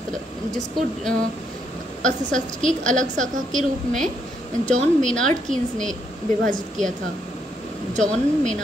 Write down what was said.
जिसको अर्थशास्त्र की एक अलग शाखा के रूप में जॉन मेनार्ड कीन्स ने विभाजित किया था। जॉन।